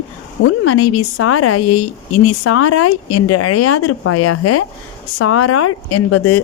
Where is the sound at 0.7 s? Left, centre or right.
Left.